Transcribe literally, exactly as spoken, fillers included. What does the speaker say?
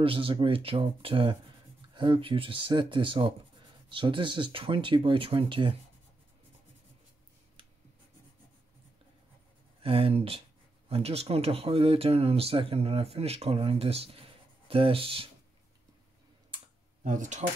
Is a great job to help you to set this up. So this is twenty by twenty, and I'm just going to highlight down in a second when I finish coloring this that now the top